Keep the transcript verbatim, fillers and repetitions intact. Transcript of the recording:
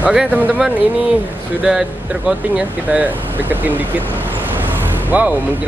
Oke teman-teman, ini sudah tercoating ya, kita deketin dikit. Wow, mengkilap.